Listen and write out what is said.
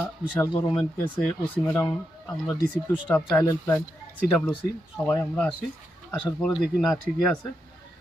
Bishalgarh women পিএসএ OC madam, আমরা DCP staff, child helpline, CWC সবাই আমরা আসি। আসার পরে দেখি না, ঠিকই আছে।